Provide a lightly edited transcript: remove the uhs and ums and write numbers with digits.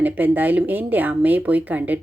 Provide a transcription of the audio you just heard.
ഇപ്പം എന്തായാലും എന്റെ അമ്മയെ പോയി കണ്ടിട്ട്.